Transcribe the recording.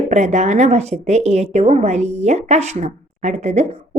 പ്രധാന വശത്തെ ഏറ്റവും വലിയ കഷ്ണം. അടുത്തത്.